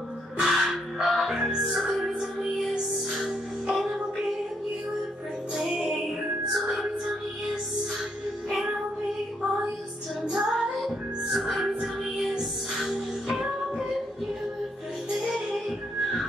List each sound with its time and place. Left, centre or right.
0.4 s crow: centre
1.0 s music: centre
5.5 s music: centre
10.2 s music: centre
15.0 s music: centre